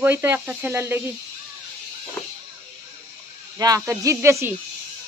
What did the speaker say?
ওই তো একটা ছেলের লেগি। যা, তোর জিদ বেশি।